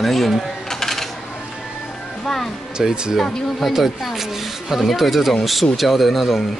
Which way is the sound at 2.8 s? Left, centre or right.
Centre.